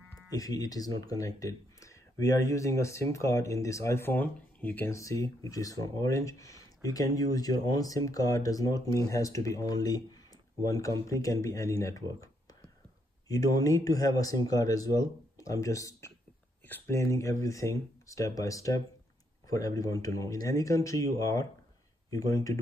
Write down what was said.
if it is not connected. We are using a SIM card in this iPhone. You can see it is from Orange. You can use your own SIM card, does not mean has to be only one company, can be any network. You don't need to have a SIM card as well. I'm just explaining everything step by step for everyone to know. In any country you are, you're going to